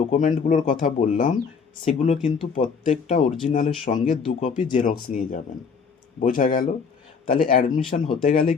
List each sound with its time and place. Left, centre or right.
0.1 s speech: left
7.8 s speech: left